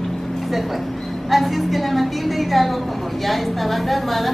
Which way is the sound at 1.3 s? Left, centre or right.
Centre.